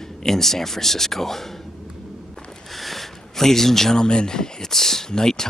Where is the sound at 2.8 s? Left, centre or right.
Centre.